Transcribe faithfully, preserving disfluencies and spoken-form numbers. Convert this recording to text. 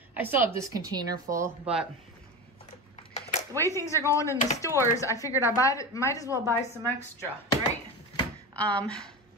I still have this container full, but the way things are going in the stores, I figured I buy, might as well buy some extra, right? Um,